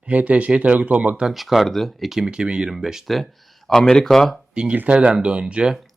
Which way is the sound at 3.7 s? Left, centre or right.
Centre.